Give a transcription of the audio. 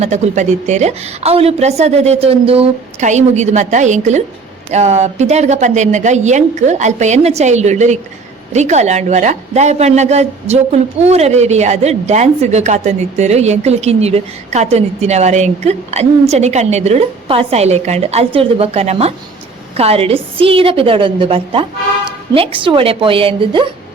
ಮತ ಕುಲ್ಪದಿತ್ತೇರು. ಅವಳು ಪ್ರಸಾದ ದೆತೊಂದು ಕೈ ಮುಗಿದು ಮತ್ತ ಎಂಕುಲು ಪಿದಾಡ್ಗ ಪಂದೆನ್ನಗ ಎಂಕ್ ಅಲ್ಪ ಎನ್ನ ಚೈಲ್ಡ್ಹುಡ್ ರಿಕಾಲ್ ಆಂಡ್ವರ. ದಾಯ ಪಣ್ಣಗ ಜೋಕುಲು ಪೂರ ರೆಡಿ ಆದ್ ಡ್ಯಾನ್ಸ್ಗ್ ಕಾತೊಂದಿತ್ತರು. ಎಂಕುಲು ಕಿನ್ನಿಡು ಕಾತೊಂದಿತ್ತಿನವರ ಎಂಕ್ ಅಂಚನೆ ಕಣ್ಣೆದುರುಡು ಪಾಸ್ ಆಯ್ಲೇಕಂಡು. ಅಲ್ತುರ್ದು ಬೊಕ್ಕ ನಮ್ಮ ಕಾರುಡು ಸೀದಾ ಪಿದಡೊಂದು ಬತ್ತ. ನೆಕ್ಸ್ಟ್ ಒಡೆ ಪೋಯೆ ಎಂದದು.